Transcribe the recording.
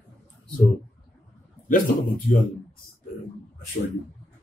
So let's talk about you and Asiwaju.